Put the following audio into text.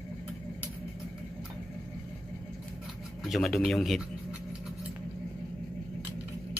Medyo madumi yung head.